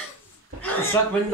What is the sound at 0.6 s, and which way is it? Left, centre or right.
Chuckle, centre.